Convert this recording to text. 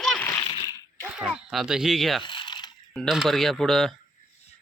हा, आता ही घ्या, डंपर घ्या पुढं.